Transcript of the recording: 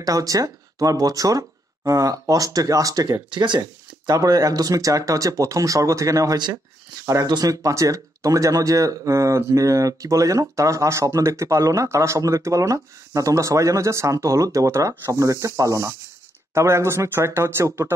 হচ্ছে তোমার বছর আস্টেকের, ঠিক আছে। তারপরে 1.4টা হচ্ছে প্রথম স্বর্গ থেকে নেওয়া হয়েছে। আর 1.5-এর তোমরা জানো যে কি বলে জানো, তারা আর স্বপ্ন দেখতে পারলো না। কারা স্বপ্ন দেখতে পারলো না? না তোমরা সবাই জানো যে শান্ত হলুদ দেবতারা স্বপ্ন দেখতে পারলো না। তারপরে 1.6টা হচ্ছে উত্তরটা।